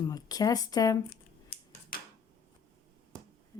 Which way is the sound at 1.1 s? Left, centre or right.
Left.